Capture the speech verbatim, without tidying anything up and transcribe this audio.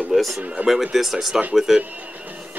List, and I went with this, and I stuck with it.